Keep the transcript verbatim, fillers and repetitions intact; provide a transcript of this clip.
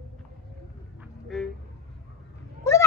Ee.